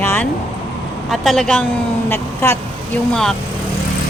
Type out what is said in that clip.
Yan. At talagang nag-cut yung mga